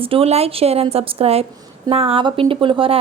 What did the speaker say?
Do like, share and subscribe. నా ఆవపిండి పులిహోర.